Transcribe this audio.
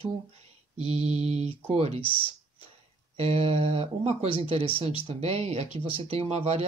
E cores. Uma coisa interessante também é que você tem uma variação.